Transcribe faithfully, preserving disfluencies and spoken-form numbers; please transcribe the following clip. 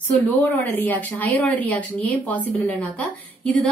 So lower order reaction, higher order reaction ஏன் possible இல்லைனாக்கா இதுதான்.